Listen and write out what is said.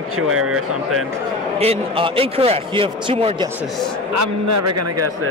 Sanctuary or something. Incorrect. You have two more guesses. I'm never gonna guess this.